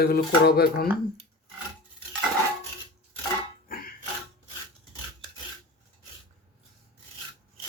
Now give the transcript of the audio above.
এগুলো করাবো এখন।